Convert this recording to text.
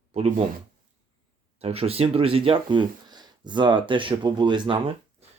По-любому. Так що всім, друзі, дякую за те, що побули з нами.